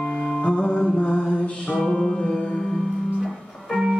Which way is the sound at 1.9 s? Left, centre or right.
Centre.